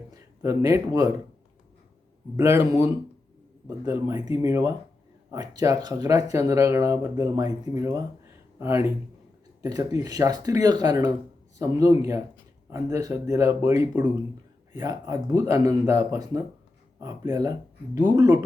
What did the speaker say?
तर नेटवर ब्लड मूनबद्दल माहिती मिळवा, आजच्या खग्रास चंद्रग्रहणाबद्दल माहिती मिळवा आणि त्याच्यातली शास्त्रीय कारणं समजून घ्या. अंधश्रद्धेला बळी पडून ह्या अद्भुत आनंदापासनं आपल्याला दूर लोटू.